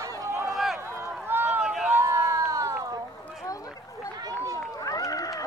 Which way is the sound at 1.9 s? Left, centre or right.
Right.